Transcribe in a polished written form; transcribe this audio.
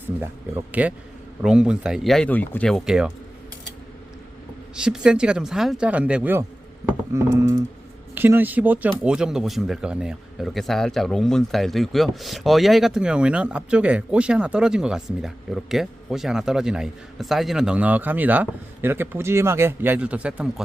있습니다. 이렇게 롱분 사이 이 아이도 입구 재볼게요. 10cm가 좀 살짝 안 되고요. 키는 15.5 정도 보시면 될 것 같네요. 이렇게 살짝 롱분 스타일도 있고요. 이 아이 같은 경우에는 앞쪽에 꽃이 하나 떨어진 것 같습니다. 이렇게 꽃이 하나 떨어진 아이. 사이즈는 넉넉합니다. 이렇게 푸짐하게 이 아이들도 세트 묶어.